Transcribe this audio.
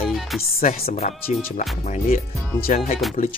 ពិសេសសម្រាប់ជាងចម្លាក់ប្រម៉ែនេះអញ្ចឹងហើយកុំភ្លេច។